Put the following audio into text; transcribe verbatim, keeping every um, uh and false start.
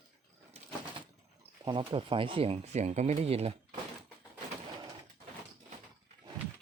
พอเราเปิดไฟเสียงเสียงก็ไม่ได้ยินเลย